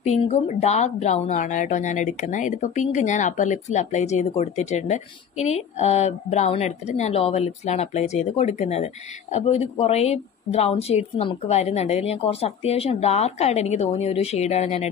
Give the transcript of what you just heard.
പിങ്കും ഡാർക്ക് ബ്രൗണും ആണ് കേട്ടോ ഞാൻ എടുക്കുന്നത്. ഇതിപ്പോൾ പിങ്ക് ഞാൻ അപ്പർ ലിപ്സിൽ അപ്ലൈ ചെയ്ത് കൊടുത്തിട്ടുണ്ട്. ഇനി ബ്രൗൺ എടുത്തിട്ട് ഞാൻ ലോവർ ലിപ്സിലാണ് അപ്ലൈ ചെയ്ത് കൊടുക്കുന്നത്. അപ്പോൾ ഇത് കുറേ ബ്രൗൺ ഷെയ്ഡ്സ് നമുക്ക് വരുന്നുണ്ട്. ഇതിൽ ഞാൻ കുറച്ച് അത്യാവശ്യം ഡാർക്കായിട്ട് എനിക്ക് തോന്നിയ ഒരു ഷെയ്ഡാണ് ഞാൻ.